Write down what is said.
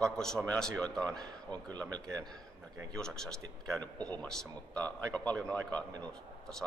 Kaakkois-Suomen asioita on kyllä melkein kiusaksi asti käynyt puhumassa, mutta aika paljon on aikaa minusta.